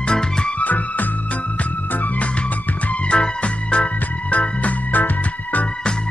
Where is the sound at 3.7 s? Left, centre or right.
Left.